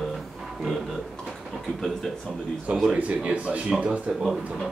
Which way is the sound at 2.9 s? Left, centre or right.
Right.